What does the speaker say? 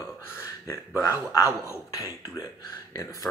But I would hope Tank do that in the